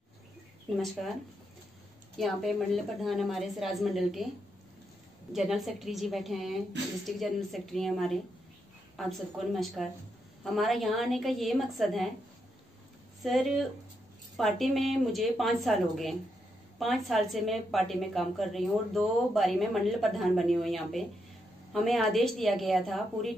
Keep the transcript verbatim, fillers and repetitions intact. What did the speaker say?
नमस्कार। यहाँ पे मंडल प्रधान हमारे सिराज मंडल के जनरल सेक्रेटरी जी बैठे हैं, district general secretary हैं हमारे। आप सबको नमस्कार। हमारा यहाँ आने का ये मकसद है सर, पार्टी में मुझे पाँच साल हो गए, पाँच साल से मैं पार्टी में काम कर रही हूँ और दो बारी में मंडल प्रधान बनी हूँ। यहाँ पे हमें आदेश दिया गया था पूरी।